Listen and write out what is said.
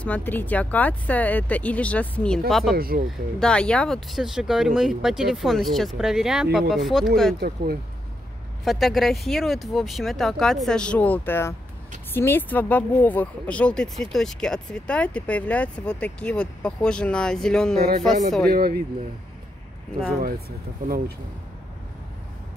Смотрите, акация это или жасмин. Акация папа желтая. Да, я вот все же говорю, вот мы по телефону сейчас проверяем, папа и вот фоткает. Такой. Фотографирует, в общем, это акация желтая. Семейство бобовых. Желтые цветочки отцветают и появляются вот такие вот, похожие на зеленую фасоль. Древовидная. Да. Называется это по-научному.